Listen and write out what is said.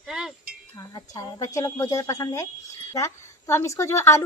हाँ अच्छा है, बच्चे लोग को बहुत ज़्यादा पसंद है। तो हम इसको जो आलू।